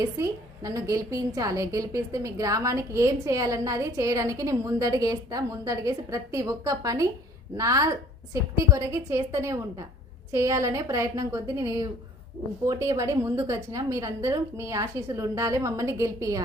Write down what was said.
వేసి నన్ను గెలిపించాలి. గెలిపిస్తే మీ గ్రామానికి ఏం చేయాలన్నది చేయడానికి నేను ముందడుగేస్తా. ముందడుగేసి ప్రతి ఒక్క పని నా శక్తి కొరకి చేస్తూనే ఉంటా. చేయాలనే ప్రయత్నం కొద్దీ నేను పోటీ పడి ముందుకు వచ్చిన. మీరందరూ మీ ఆశీస్సులు ఉండాలి, మమ్మల్ని గెలిపియాలి.